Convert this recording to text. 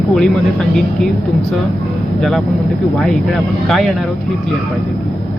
ओळीमध्ये सांगेन की तुमचं ज्याला आपण म्हणतो की वाय, इकडे आपण काय येणार आहोत हे क्लिअर पाहिजे.